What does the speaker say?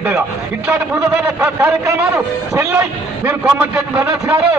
ఇట్లాంటి బురద కార్యక్రమాలు చెల్లై. మీరు కోమటిరెడ్డి బ్రదర్స్ గారు.